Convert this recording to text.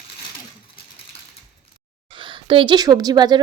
তো এই যে সবজি বাজার।